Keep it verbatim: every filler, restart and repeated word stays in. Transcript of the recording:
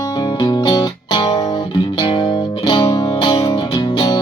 (no speech)